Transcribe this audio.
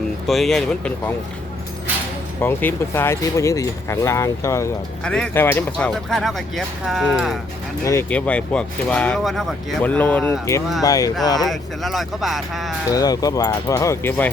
ตัวใหญ่ๆนี่มันเป็นของทีมผู้ชายทีมผู้หญิงที่อยู่ข้างล่างก็ อันนี้ แต่ว่ายังบ่เศร้า ของสำคัญเท่ากับเก็บค่ะ อันนี้เก็บไว้พวกที่ว่า โลนเท่ากับเก็บ บนโลนเก็บไว้เพราะว่ามัน เสร็จละ100 กว่าบาทค่ะ เออก็บาทเพราะว่าเขาก็เก็บไว้